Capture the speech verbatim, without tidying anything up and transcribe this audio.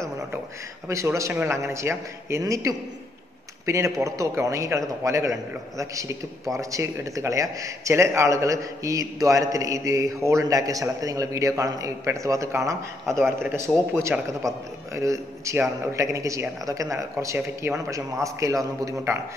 അത് മുന്നോട്ട് പോകും. അപ്പോൾ ഈ സ്യൂഡോസ്റ്റമുകൾ അങ്ങനെ ചെയ്യാം. എന്നിട്ടും പിന്നെ ഇതിന്റെ പുറത്തൊക്കെ ഉണങ്ങിക്കിടക്കുന്ന ഓലകളുണ്ടല്ലോ, അതൊക്കെ ശരിക്കും പറിച്ച് എടുത്ത് കളയുക. ചില ആളുകൾ ഈ ദ്വാരത്തിൽ ഇത് ഹോളുണ്ടാക്കിയ സ്ഥലത്ത് നിങ്ങൾ വീഡിയോ കാണുന്ന ഇപ്പം ഇടത്ത് ഭാഗത്ത് കാണാം, ആ ദ്വാരത്തിലൊക്കെ സോപ്പ് വെച്ച് അടക്കുന്ന പദ്ധ ഒരു ചെയ്യാറുണ്ട്, ഒരു ടെക്നിക്ക് ചെയ്യാറുണ്ട്. അതൊക്കെ കുറച്ച് എഫക്റ്റീവാണ്. പക്ഷേ മാസ്ക് എല്ലാം ഒന്നും ബുദ്ധിമുട്ടാണ്.